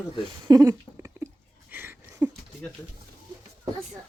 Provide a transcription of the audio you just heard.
ঠিক আছে।